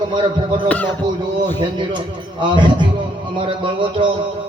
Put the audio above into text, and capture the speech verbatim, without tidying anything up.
અમારે પોપટરામ બાપુ જુઓ, શેંદીરો આ બાપુરો, અમારે બળવંતરામ.